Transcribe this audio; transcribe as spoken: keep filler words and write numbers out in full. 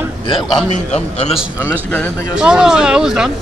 Yeah, I mean, um, unless unless you got anything else you want to say. Oh, no, I was done.